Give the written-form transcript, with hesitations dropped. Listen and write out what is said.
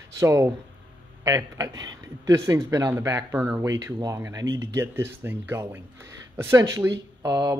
So this thing's been on the back burner way too long, and I need to get this thing going. Essentially,